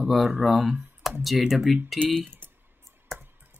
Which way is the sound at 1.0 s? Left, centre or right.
Centre.